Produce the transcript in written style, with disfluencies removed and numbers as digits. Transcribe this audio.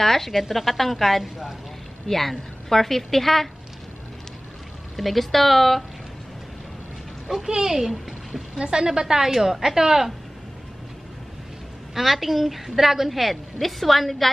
Gosh, ganito na katangkad. Yan. 450 ha. So, may gusto. Okay. Nasaan na ba tayo? Ito. Ang ating dragon head. This one,